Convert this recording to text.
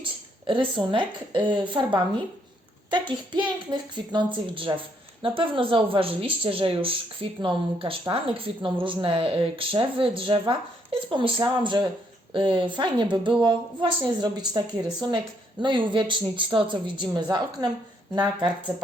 Rysunek farbami takich pięknych, kwitnących drzew. Na pewno zauważyliście, że już kwitną kasztany, kwitną różne krzewy, drzewa, więc pomyślałam, że fajnie by było właśnie zrobić taki rysunek, no i uwiecznić to, co widzimy za oknem na kartce.